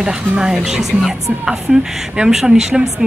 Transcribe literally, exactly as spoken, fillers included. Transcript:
Wir dachten, nein, schießen wir jetzt einen Affen? Wir haben schon die schlimmsten